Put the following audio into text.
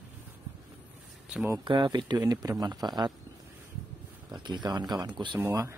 Semoga video ini bermanfaat bagi kawan-kawanku semua.